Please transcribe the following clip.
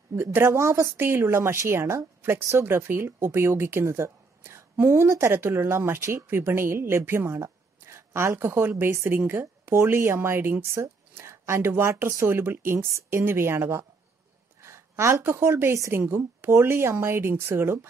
ദ്രവാവസ്ഥയിലുള്ള മഷിയാണ് ഫ്ലെക്സോഗ്രഫിയിൽ ഉപയോഗിക്കുന്നത്. മൂന്ന് തരത്തിലുള്ള മഷി വിപണിയിൽ ലഭ്യമാണ്. Alcohol based ink, polyamide inks and water soluble inks എന്നിവയാണവ. Alcohol based ഇങ്കും polyamide ഇങ്ക്സുകളും.